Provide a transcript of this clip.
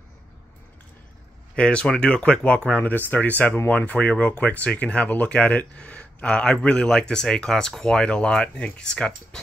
Hey, I just want to do a quick walk around of this 37-1 for you real quick so you can have a look at it. I really like this A-Class quite a lot. It's got